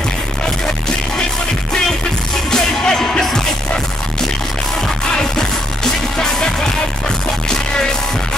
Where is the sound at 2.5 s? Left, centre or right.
Centre.